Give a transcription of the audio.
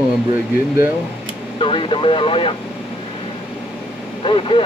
Brett, getting down? Read the mail, lawyer. Take care.